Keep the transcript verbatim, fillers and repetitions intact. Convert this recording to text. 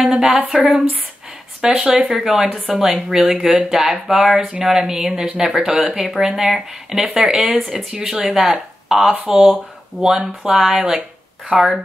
In the bathrooms, especially if you're going to some like really good dive bars, you know what I mean? There's never toilet paper in there. And if there is, it's usually that awful one ply like cardboard.